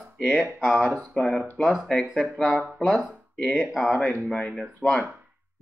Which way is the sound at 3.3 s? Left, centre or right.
Left.